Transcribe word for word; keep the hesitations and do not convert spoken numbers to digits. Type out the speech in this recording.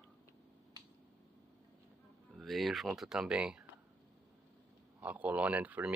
Veio junto também uma colônia de formigas.